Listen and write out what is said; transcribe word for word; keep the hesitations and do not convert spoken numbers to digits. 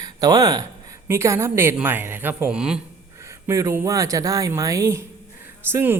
แต่ว่ามีการอัปเดตใหม่นะครับผม ไม่รู้ว่าจะได้ไหม ซึ่ง